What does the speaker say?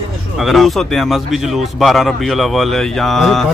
अगर जुलूस होते हैं मजहबी जुलूस 12 रबी अव्वल या।